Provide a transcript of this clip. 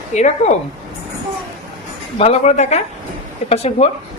এরকম ভালো করে দেখা, এপাশে ঘোর।